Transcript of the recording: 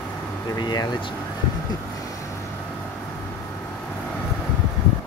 The reality.